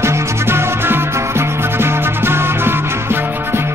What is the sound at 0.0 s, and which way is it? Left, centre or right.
Music, right.